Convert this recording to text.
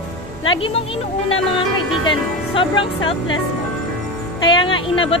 Lagi mong inuuna mga kaibigan mo. Sobrang selfless mo. Kaya nga inabot